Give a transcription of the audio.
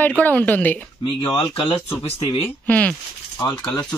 కూడా ఉంటుంది. మీకు ఆల్ కలర్స్ చూపిస్తేవి. All colours.